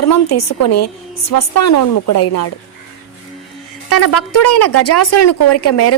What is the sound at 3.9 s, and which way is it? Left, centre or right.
Speech, left.